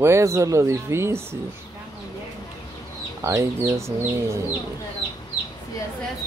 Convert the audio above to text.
Eso es lo difícil. Ay, Dios mío. Si haces.